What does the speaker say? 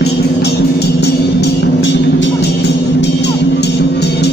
(no speech)